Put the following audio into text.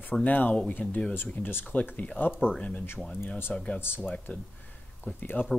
For now, what we can do is we can just click the upper image one, you notice I've got selected. Click the upper